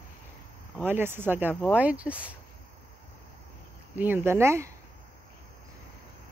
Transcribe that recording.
Olha essas agavoides. Linda, né?